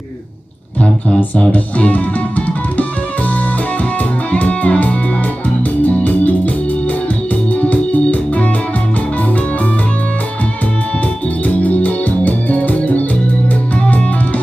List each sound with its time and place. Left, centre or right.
1.5 s music: left
4.3 s music: left
7.5 s music: left
11.4 s organ: left